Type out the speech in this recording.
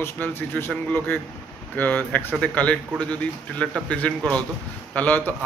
Emotional সিচুয়েশানগুলোকে একসাথে collect করে যদি ট্রেলারটা প্রেজেন্ট করা হতো, তাহলে হয়তো।